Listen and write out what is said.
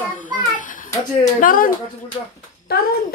같이 불자, 같이 불자. 다른.